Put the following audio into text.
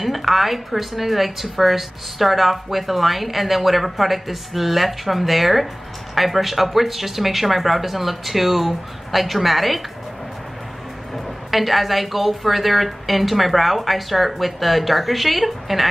I personally like to first start off with a line, and then whatever product is left from there, I brush upwards just to make sure my brow doesn't look too like dramatic. And as I go further into my brow, I start with the darker shade and I